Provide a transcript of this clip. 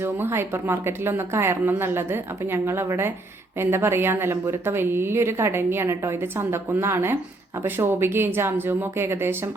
Hyper മാർക്കറ്റിലൊന്ന് കയറണം എന്നുള്ളത്. അപ്പം ഞങ്ങളവിടെ എന്താ പറയുക, നിലമ്പൂരത്തെ വലിയൊരു കട തന്നെയാണ് കേട്ടോ. ഇത് ചന്തക്കുന്നാണ്. അപ്പോൾ ശോഭികയും ജാംജൂമും ഒക്കെ ഏകദേശം